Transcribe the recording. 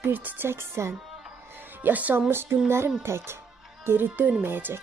Bir çiçəksən. Yaşanmış günlərim tək geri dönməyəcək.